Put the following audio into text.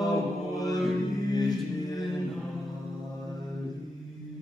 Originali.